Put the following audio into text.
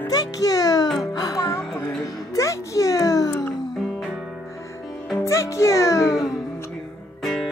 Thank you. Thank you. Thank you.